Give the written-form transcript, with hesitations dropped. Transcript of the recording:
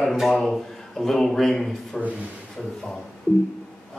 To model a little ring for the fawn.